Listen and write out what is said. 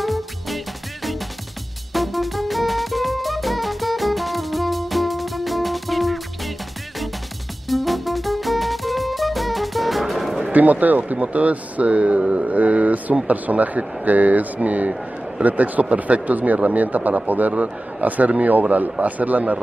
Timoteo es un personaje que es mi pretexto perfecto, es mi herramienta para poder hacer mi obra, hacer la narrativa.